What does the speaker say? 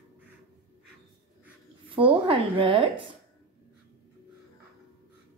4 hundreds.